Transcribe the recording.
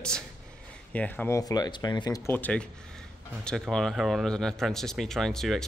Yeah, I'm awful at explaining things. Poor Tig. I took her on as an apprentice, me trying to